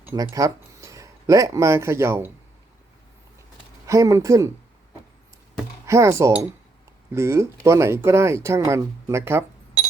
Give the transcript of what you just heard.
นะครับ และมาเขย่า ให้มันขึ้น 52 หรือตัวไหนก็ได้ช่างมันนะครับ